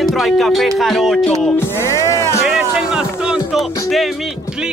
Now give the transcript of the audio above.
Hay café jarocho. Eres el más tonto de mi clique.